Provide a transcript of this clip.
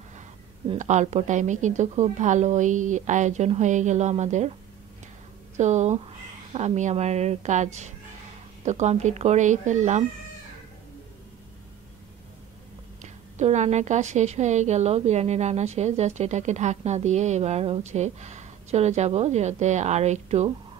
অল্প টাইমে কিন্তু খুব ভালোই আয়োজন হয়ে গেল আমাদের। তো আমি আমার কাজ তো কমপ্লিট করেই ফেললাম। তো রান্নার কাজ শেষ হয়ে গেল, বিরিয়ানি রান্না শেষ। জাস্ট এটাকে ঢাকনা দিয়ে এবার হচ্ছে চলে যাব, যাতে আরও একটু।